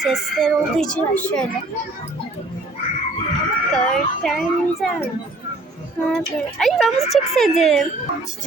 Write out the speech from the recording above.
Sesler olduğu için şöyle. Korkandan. Ay, ben bunu çok sevdim.